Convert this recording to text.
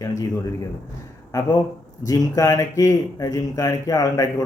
ചെയ്തുകൊണ്ടിരിക്കുന്നത്. അപ്പോൾ ജിംഖാനയ്ക്ക് ആളുണ്ടാക്കി.